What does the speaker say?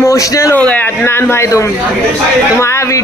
Emotional हो गए अदनान भाई, तुम्हारा।